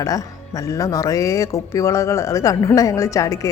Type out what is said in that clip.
നല്ല നിറയെ കുപ്പിവളകൾ. അത് കണ്ടുകൊണ്ടാണ് ഞങ്ങൾ ചാടി.